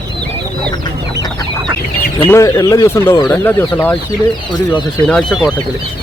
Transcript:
നമ്മൾ എല്ലാ ദിവസവും ഉണ്ടാവും അവിടെ? എല്ലാ ദിവസവും, ആഴ്ചയിൽ ഒരു ദിവസം, ശനിയാഴ്ച കോട്ടക്കൽ.